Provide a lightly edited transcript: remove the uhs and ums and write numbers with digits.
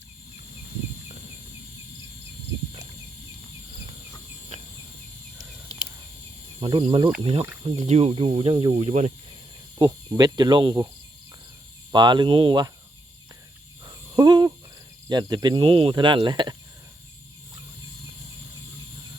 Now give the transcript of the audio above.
มาลุ้น มาลุ้นพี่น้อง มันจะอยู่ ยังอยู่อยู่บ่นี่ ผู้ เบ็ดจะลงผู้ ปลาหรืองูวะ โอ้ ย่านแต่เป็นงูเท่านั้นแหละ